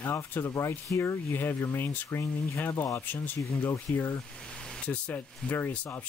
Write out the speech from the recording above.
Off to the right here, you have your main screen, then you have options. You can go here to set various options.